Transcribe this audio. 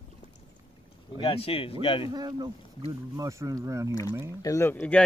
You got serious. We don't have no good mushrooms around here, man. And look, you got.